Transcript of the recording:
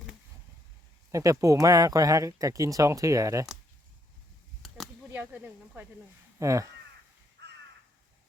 ตั้งแต่ปลูกมาคอยหาก็กินสองเถื่อเด้ จะกินผู้เดียวเธอหนึ่งน้ำข่อยเธอหนึ่ง เออ